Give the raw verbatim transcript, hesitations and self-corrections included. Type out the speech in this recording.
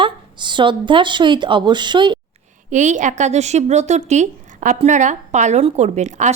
শ্রদ্ধার সহিত অবশ্যই এই একাদশী ব্রতটি আপনারা পালন করবেন।